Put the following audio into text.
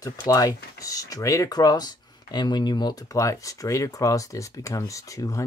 Multiply straight across, and when you multiply straight across, this becomes 200.